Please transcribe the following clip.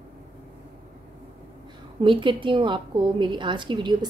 उम्मीद करती हूँ आपको मेरी आज की वीडियो।